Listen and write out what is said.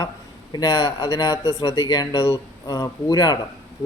പിന്നെ അതിനകത്ത് ശ്രദ്ധിക്കേണ്ടത് പൂരാടം.